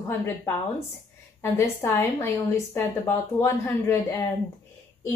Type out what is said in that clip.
£200, and this time I only spent about 180.